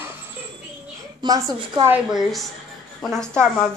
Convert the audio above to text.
My subscribers when I start my